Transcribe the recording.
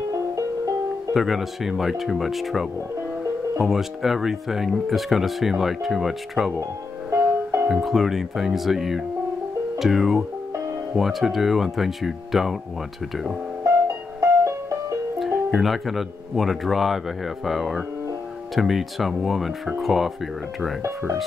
They're going to seem like too much trouble. Almost everything is going to seem like too much trouble, including things that you do want to do and things you don't want to do. You're not going to want to drive a half hour to meet some woman for coffee or a drink, for